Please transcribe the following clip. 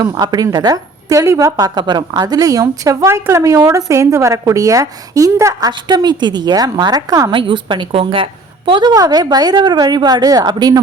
அப்படின்றத தெளிவாக பார்க்க போகிறோம். அதுலேயும் செவ்வாய்க்கிழமையோடு சேர்ந்து வரக்கூடிய இந்த அஷ்டமி திதியை மறக்காம யூஸ் பண்ணிக்கோங்க. பொதுவாகவே பைரவர் வழிபாடு அப்படின்னும்.